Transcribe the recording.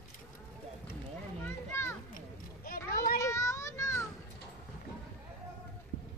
No, no está uno. Ahí está uno.